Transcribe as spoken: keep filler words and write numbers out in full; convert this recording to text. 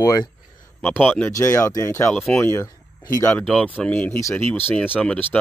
Boy, my partner Jay out there in California, he got a dog from me, and he said he was seeing some of the stuff.